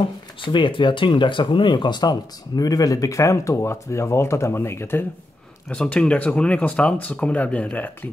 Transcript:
Så vet vi att tyngdaccelerationen är ju konstant. Nu är det väldigt bekvämt då att vi har valt att den var negativ. Eftersom tyngdaccelerationen är konstant så kommer det här bli en rät linje.